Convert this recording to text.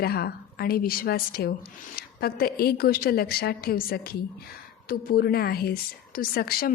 राहा आणि विश्वास ठेव. फक्त एक गोष्ट लक्षात ठेव सखी, तू पूर्ण आहेस, तू सक्षम.